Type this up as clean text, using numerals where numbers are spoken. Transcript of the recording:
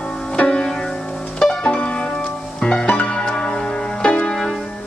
(no speech)